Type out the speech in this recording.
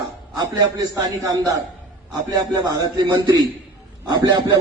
आपले आपले स्थानिक आमदार, आपल्या आपल्या भागातले मंत्री, आपल्या आपल्या.